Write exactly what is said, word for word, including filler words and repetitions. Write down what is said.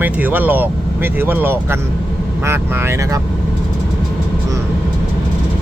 ไม่ถือว่าหลอก ไม่ถือว่าหลอกกันมากมายนะครับ อืม